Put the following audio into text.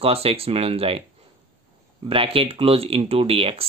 Cos x मिळून जाईल, bracket close, into dx.